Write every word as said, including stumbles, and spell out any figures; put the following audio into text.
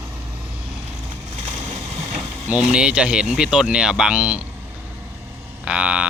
มุมนี้จะเห็นพี่ต้นเนี่ยบัง อ่า